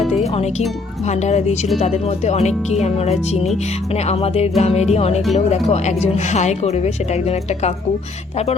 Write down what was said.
অনেকেই ভান্ডারা দিয়েছিল, তাদের মধ্যে অনেককেই আমরা চিনি, মানে আমাদের গ্রামেরই অনেক লোক। দেখো একজন হাই করবে, সেটা একজন একটা কাকু। তারপর।